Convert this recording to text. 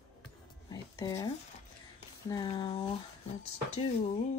Right there. Now let's do